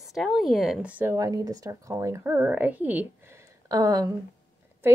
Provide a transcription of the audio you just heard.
Stallion, so I need to start calling her a he.